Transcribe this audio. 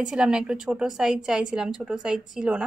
চাইছিলাম না, একটু ছোটো সাইজ চাইছিলাম, ছোটো সাইজ ছিল না।